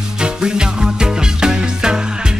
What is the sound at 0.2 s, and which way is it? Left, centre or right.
Music, centre.